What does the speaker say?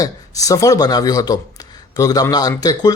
સફળ બનાવ્યો હતો. પ્રોગ્રામના અંતે કુલ